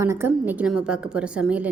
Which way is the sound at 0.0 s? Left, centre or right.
Centre.